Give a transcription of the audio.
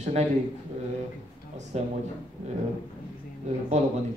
És a negyedik, azt hiszem, hogy Balog Anita.